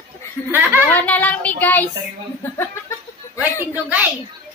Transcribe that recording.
Duha na lang mi, guys. Wait, tindugay.